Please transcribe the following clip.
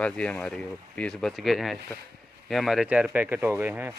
बाद ये हमारे पीस बच गए हैं इसका। ये हमारे 4 पैकेट हो गए हैं।